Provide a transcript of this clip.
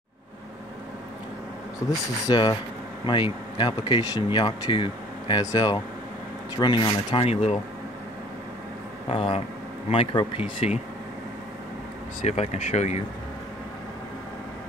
So this is my application Yocto Azel. It's running on a tiny little micro PC. See if I can show you.